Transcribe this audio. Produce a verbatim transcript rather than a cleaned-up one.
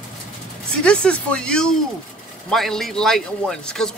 See, this is for you, my elite light ones, because